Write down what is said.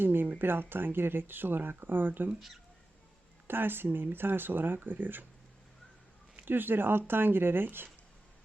İlmeğimi bir alttan girerek düz olarak ördüm. Ters ilmeğimi ters olarak örüyorum. Düzleri alttan girerek.